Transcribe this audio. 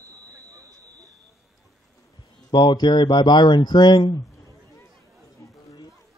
Ball carried by Byron Kring.